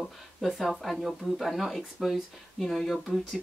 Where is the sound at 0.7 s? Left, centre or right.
Centre.